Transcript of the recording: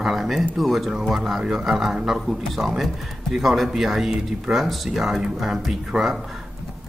ထားလိုက်မယ်။သူ့ကိုပဲကျွန်တော်ကလာပြီးတော့ li နောက်တစ်ခုတည်ဆောက်မယ်။ဒီခေါက်လဲ bread bread crumb crumb။